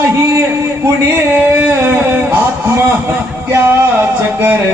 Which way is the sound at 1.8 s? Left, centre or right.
Right.